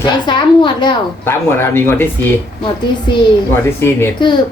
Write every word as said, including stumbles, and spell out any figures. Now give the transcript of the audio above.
ให้สามงวดแล้ว สามงวดครับนี่งวดที่สี่ งวดที่สี่ งวดที่สี่เนี่ย คือ